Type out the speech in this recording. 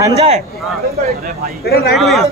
भांजा है।